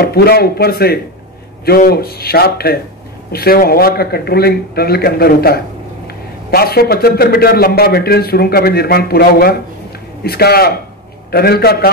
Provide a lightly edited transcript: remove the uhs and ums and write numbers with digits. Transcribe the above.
और पूरा ऊपर से जो शाफ्ट है उससे वो हवा का कंट्रोलिंग टनल के अंदर होता है। 575 मीटर लंबा मेंटेनेंस सुरंग का भी निर्माण पूरा हुआ। इसका टनल का काम।